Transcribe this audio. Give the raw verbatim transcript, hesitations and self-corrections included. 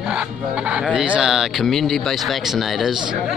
These are community-based vaccinators.